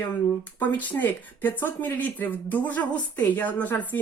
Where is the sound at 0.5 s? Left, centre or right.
Left.